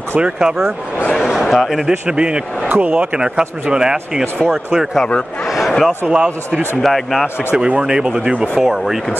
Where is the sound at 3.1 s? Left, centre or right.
Centre.